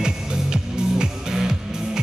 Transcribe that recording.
(no speech)